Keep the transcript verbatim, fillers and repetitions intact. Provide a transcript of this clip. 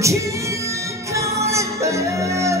Can't call it love.